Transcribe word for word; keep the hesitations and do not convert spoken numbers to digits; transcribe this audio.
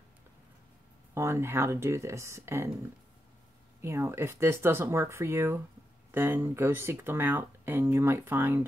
on how to do this. And, you know, if this doesn't work for you, then go seek them out and you might find